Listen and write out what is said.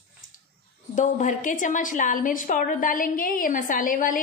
2 भर के चम्मच लाल मिर्च पाउडर डालेंगे, ये मसाले वाली।